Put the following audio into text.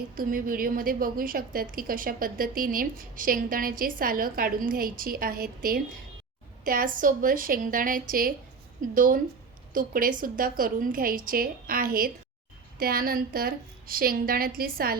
तुम्ही व्हिडिओमध्ये बघू शकतात की कशा पद्धतीने शेंगदाण्याचे सालं काढून घ्यायची आहेत ते. त्याचसोबत शेंगदाण्याचे 2 तुकडेसुद्धा करून घ्यायचे आहेत. त्यानंतर शेंगदाण्यातली सालं.